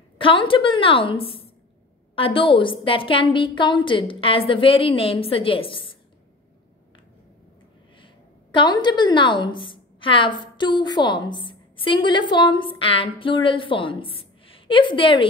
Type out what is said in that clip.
Countable nouns are those that can be counted, as the very name suggests. Countable nouns have two forms, singular forms and plural forms. If there